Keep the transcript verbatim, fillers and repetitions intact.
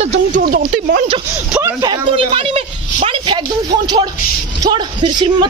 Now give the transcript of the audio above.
जोर जोर से मान जा, फोन फेंक दूंगी पानी में, पानी फेंक दूंगी। फोन छोड़ छोड़, फिर सिर में।